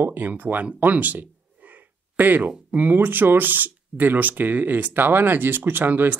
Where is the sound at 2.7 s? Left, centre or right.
Right.